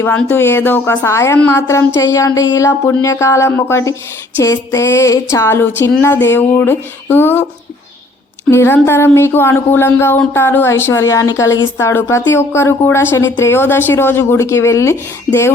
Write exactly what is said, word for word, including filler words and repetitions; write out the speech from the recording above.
వంతు ఏదో ఒక సాయం మాత్రం చెయ్యండి. ఇలా పుణ్యకాలం ఒకటి చేస్తే చాలు, చిన్న దేవుడు నిరంతరం మీకు అనుకూలంగా ఉంటాడు, ఐశ్వర్యాన్ని కలిగిస్తాడు. ప్రతి ఒక్కరు కూడా శని త్రయోదశి రోజు గుడికి వెళ్ళి దేవుడు.